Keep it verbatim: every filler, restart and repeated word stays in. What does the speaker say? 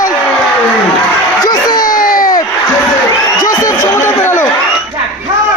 Joseph, Joseph সমতা ফেরালো।